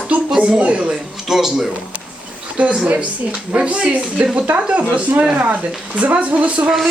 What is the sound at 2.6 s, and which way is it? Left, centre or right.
Speech, right.